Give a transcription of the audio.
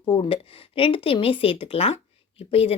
பூண்டு ரெண்டுத்தையுமே சேர்த்துக்கலாம். இப்போ இதை